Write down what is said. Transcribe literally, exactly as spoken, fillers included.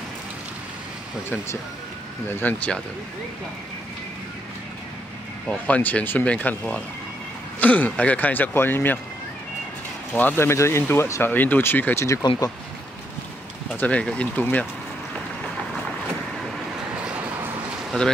很像假，很像假的。哦，换钱顺便看花了，还可以看一下观音庙。哇，那边就是印度小印度区，可以进去逛逛。啊，这边有个印度庙。那这边。